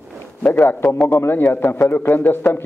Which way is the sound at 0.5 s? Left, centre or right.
Left.